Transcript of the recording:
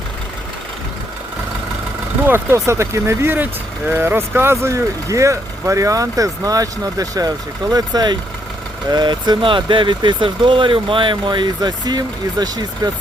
Ну, а хто все-таки не вірить, розказую, є варіанти значно дешевші. Коли цей ціна 9 тисяч доларів, маємо і за 7, і за 6500.